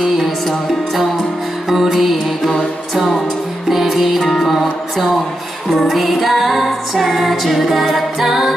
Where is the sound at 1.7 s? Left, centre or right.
Centre.